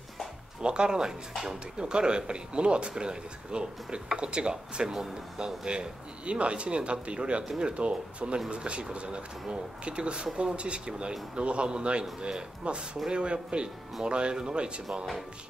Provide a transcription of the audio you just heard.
わからないんですよ、基本的に。でも彼はやっぱり物は作れないですけど、やっぱりこっちが専門なので、今1年経っていろいろやってみると、そんなに難しいことじゃなくても、結局そこの知識もない、ノウハウもないので、まあそれをやっぱりもらえるのが一番大きい。